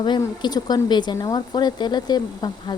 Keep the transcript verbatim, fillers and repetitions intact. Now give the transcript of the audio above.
কিছুক্ষণ ভেজে নেওয়ার পরে তেলেতে।